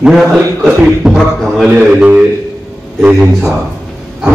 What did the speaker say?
यहाँ अलिकति फरक ढङ्गले अहिले हेरिन्छ।